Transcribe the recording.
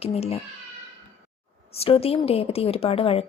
ശ്രുതിയും രേവതിയും ഒരുപാട് വഴക്ക്.